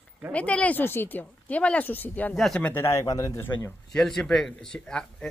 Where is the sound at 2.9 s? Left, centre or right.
Left.